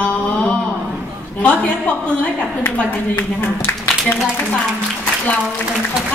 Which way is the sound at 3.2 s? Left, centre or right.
Left.